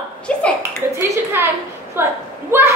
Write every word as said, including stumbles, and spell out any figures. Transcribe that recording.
She said, The teacher came, she's like, what?